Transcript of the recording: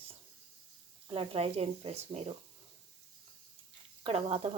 అలా ట్రై చేయండి ఫ్రెండ్స్ మీరు. ఇక్కడ వాతావరణం.